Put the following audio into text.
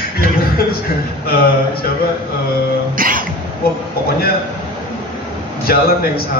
Terus, siapa? Wah, pokoknya jalan yang